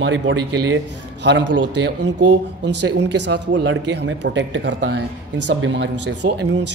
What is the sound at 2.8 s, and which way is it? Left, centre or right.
A man's voice, right.